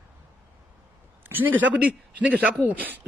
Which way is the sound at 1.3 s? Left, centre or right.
Right.